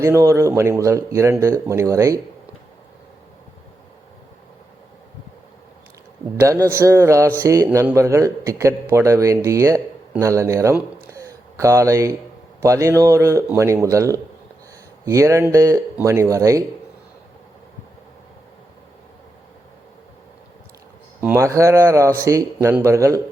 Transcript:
11 மணி முதல் 2 மணி வரை. தனுசு ராசி நண்பர்கள் டிக்கெட் போட வேண்டிய நல்ல நேரம் காலை 11 மணி முதல் 2 மணி வரை. மகர ராசி நண்பர்கள்.